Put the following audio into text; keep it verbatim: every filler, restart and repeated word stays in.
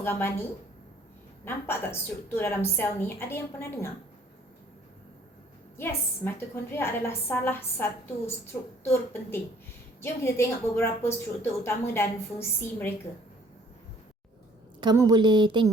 Gambar ni, nampak tak struktur dalam sel ni? Ada yang pernah dengar? Yes, mitokondria adalah salah satu struktur penting. Jom kita tengok beberapa struktur utama dan fungsi mereka. Kamu boleh tengok.